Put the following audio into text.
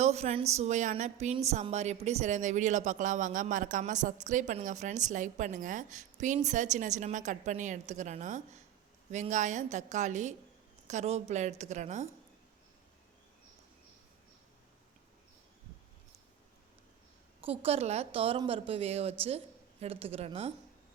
Hello friends, சுவையான beans sambar எப்படி செய்கிற இந்த வீடியோவில் பார்க்கலாம் வாங்க. மறக்காமல் சப்ஸ்கிரைப் பண்ணுங்கள் ஃப்ரெண்ட்ஸ், லைக் பண்ணுங்கள். பீன்ஸை சின்ன சின்னமாக கட் பண்ணி எடுத்துக்கிறேன்னா, வெங்காயம், தக்காளி, கருவேப்பிலை எடுத்துக்கிறேன்னா, குக்கரில் துவரம்பருப்பு வேக வச்சு எடுத்துக்கிறேன்னா.